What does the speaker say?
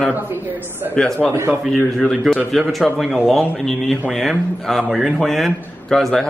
The coffee here is so good. Yeah, that's why the coffee here is really good. So if you're ever traveling along and you're near Hoi An, or you're in Hoi An, guys, they have